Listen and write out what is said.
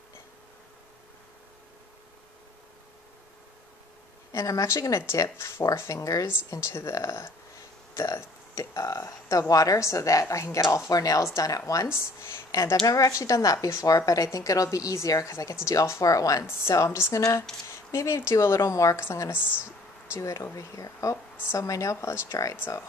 And I'm actually going to dip 4 fingers into the water so that I can get all 4 nails done at once. And I've never actually done that before, but I think it'll be easier because I get to do all 4 at once. So I'm just going to maybe do a little more because I'm going to do it over here. Oh, so my nail polish dried, so.